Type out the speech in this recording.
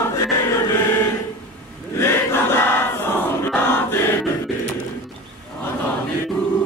Élevé, l'étendard sanglant élevé, entendez-vous?